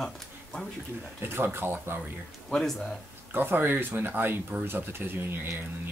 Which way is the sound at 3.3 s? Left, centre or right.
Right.